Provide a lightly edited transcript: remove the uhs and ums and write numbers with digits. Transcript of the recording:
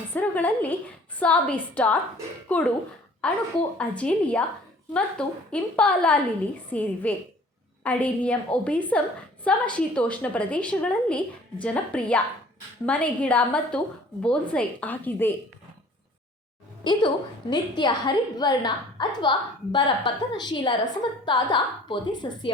ಹೆಸರುಗಳಲ್ಲಿ ಸಾಬಿ ಸ್ಟಾರ್, ಕುಡು, ಅಣುಕು ಅಜೇಲಿಯಾ ಮತ್ತು ಇಂಪಾಲಾ ಲಿಲಿ ಸೇರಿವೆ. ಅಡೀನಿಯಂ ಒಬೀಸಮ್ ಸಮಶೀತೋಷ್ಣ ಪ್ರದೇಶಗಳಲ್ಲಿ ಜನಪ್ರಿಯ ಮನೆಗಿಡ ಮತ್ತು ಬೋನ್ಸೈ ಆಗಿದೆ. ಇದು ನಿತ್ಯ ಹರಿದ್ವರ್ಣ ಅಥವಾ ಬರ ಪತನಶೀಲ ರಸವತ್ತಾದ ಪೊದೆ ಸಸ್ಯ.